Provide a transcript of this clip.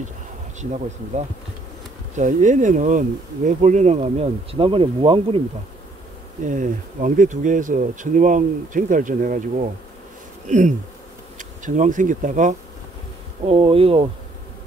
지나고 있습니다. 자, 얘네는 왜 벌려나가면 지난번에 무왕분입니다. 예, 왕대 두 개에서 천여왕 쟁탈전 해가지고 천여왕 생겼다가 이거.